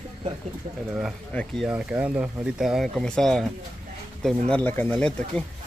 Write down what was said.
Pero aquí ya va quedando. Ahorita van a comenzar a terminar la canaleta aquí.